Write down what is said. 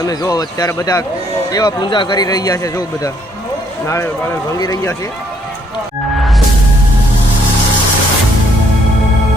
તમે જો અત્યારે બધા કેવા પૂજા કરી રહ્યા છે. જો બધા નાળિયેર બાળેર ભંગી રહ્યા છે.